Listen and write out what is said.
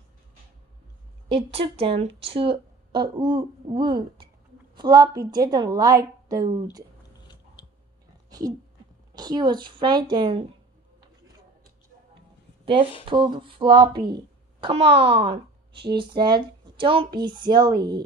It took them to a wood. Floppy didn't like the wood. He was frightened. Biff pulled Floppy. "Come on," she said. "Don't be silly."